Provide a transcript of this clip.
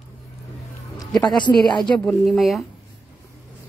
Dipakai sendiri aja Bun ini mah ya.